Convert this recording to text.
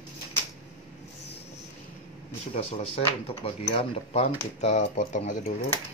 Ini sudah selesai untuk bagian depan, kita potong aja dulu.